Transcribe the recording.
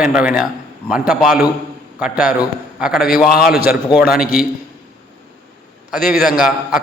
మంటపాలు కట్టారు. అక్కడ వివాహాలు జరుపుకోవడానికి, అదేవిధంగా.